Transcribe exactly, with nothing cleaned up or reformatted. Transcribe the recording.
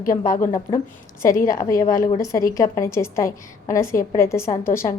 బాగున్నప్పుడు శరీర అవయవాలు కూడా సరిగ్గా పనిచేస్తాయి. మనసు ఎప్పుడైతే సంతోషంగా.